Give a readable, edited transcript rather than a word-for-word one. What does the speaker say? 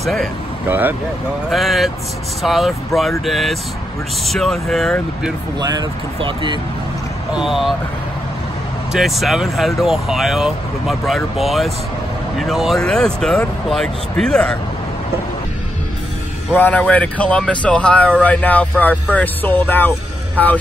Say it. Go ahead. Yeah, go ahead. Hey, it's Tyler from Brighter Days. We're just chilling here in the beautiful land of Kentucky. Day 7, headed to Ohio with my Brighter boys. You know what it is, dude. Like, just be there. We're on our way to Columbus, Ohio right now for our first sold out house.